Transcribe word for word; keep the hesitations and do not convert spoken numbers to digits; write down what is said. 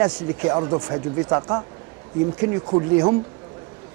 الناس اللي كيعرضوا في هذه البطاقة يمكن يكون لهم.